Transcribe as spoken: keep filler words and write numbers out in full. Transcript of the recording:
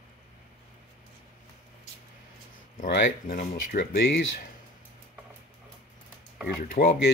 All right, and then I'm gonna strip these. These are twelve gauge.